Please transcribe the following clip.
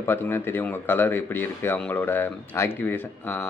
பார்த்தீங்கன்னா தெரியும் உங்கள் கலர் எப்படி இருக்குது, அவங்களோட ஆக்டிவேஷன்.